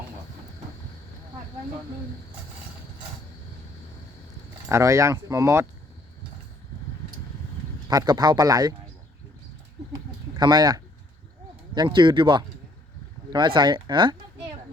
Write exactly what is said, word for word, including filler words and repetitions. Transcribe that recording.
ผัดไว้เมื่อคืน อร่อยยังมอมอด ผัดกะเพราปลาไหล ทำไมอ่ะ ยังจืดอยู่บ่ ทำไมใส่ฮะ เอฟ